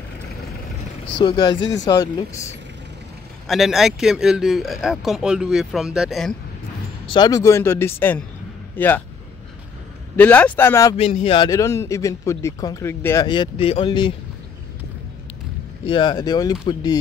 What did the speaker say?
So guys, this is how it looks. And then I come all the way from that end. So I'll be going to this end. Yeah. The last time I've been here, they don't even put the concrete there yet. They only put the